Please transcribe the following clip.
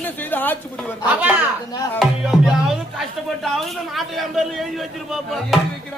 செய்து ஆட்சி புரிவர். எப்படியாவது கஷ்டப்பட்டாவது இந்த நாட்டை என் பேர்ல எழுதி வச்சிருப்பாப்பா. எழுதி வைக்கிற.